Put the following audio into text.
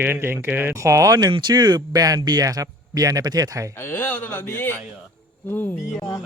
กินเก่งเกิน ขอหนึ่งชื่อแบรนด์เบียร์ครับ เบียร์ในประเทศไทย เออมันต้องแบบนี้ ไทยเหรอ เบียร์